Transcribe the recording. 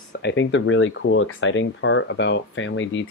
I think the really cool, exciting part about FamilyDT